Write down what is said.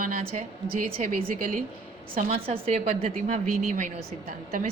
છે, જે છે બેઝિકલી સમાજશાસ્ત્રીય પદ્ધતિમાં વિનિમયનો સિદ્ધાંત. તમે